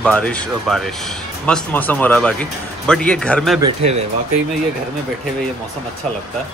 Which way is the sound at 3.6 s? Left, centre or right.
Centre.